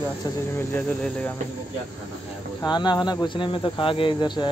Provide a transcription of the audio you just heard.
अच्छा चीज़ मिल जाए तो ले लेगा मैं। क्या खाना है? खाना वाना कुछ नहीं, मैं तो खा गया इधर से।